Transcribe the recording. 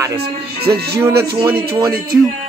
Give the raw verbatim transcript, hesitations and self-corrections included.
Since June of twenty twenty-two.